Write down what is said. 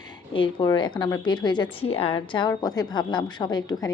এরপর এখন আমরা বের হয়ে যাচ্ছি। আর যাওয়ার পথে ভাবলাম সবাই একটুখানি।